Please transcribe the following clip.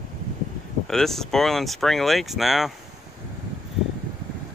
This is Boiling Spring Lakes now.